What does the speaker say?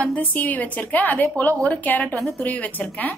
வந்து சீவி வச்சிருக்கேன். அதே போல் ஒரு கேரட் வந்து துருவி வச்சிருக்கேன்.